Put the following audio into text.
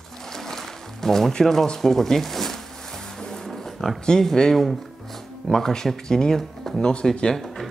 Bom, vamos tirando aos poucos aqui. Aqui veio uma caixinha pequenininha, não sei o que é.